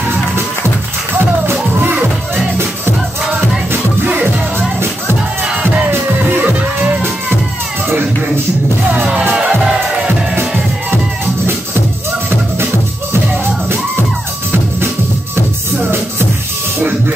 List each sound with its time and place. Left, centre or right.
1.1 s music: right
3.7 s music: right